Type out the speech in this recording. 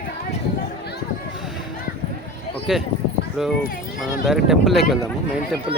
Okay, ఇప్పుడు మనం direct టెంపుల్లోకి వెళ్దాము. Main temple.